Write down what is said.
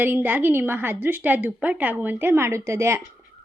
ಇದರಿಂದಾಗಿ ನಿಮ್ಮ ಅದೃಷ್ಟ ದುಪ್ಪಟ್ಟಾಗುವಂತೆ ಮಾಡುತ್ತದೆ.